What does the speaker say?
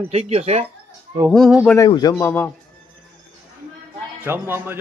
થઈ ગયો છે. તો હું બનાવ્યું જમવામાં? જમવામાં?